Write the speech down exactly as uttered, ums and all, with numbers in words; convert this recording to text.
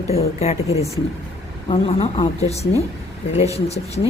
కేటగిరీస్ని మనం ఆబ్జెక్ట్స్ని, రిలేషన్షిప్స్ని.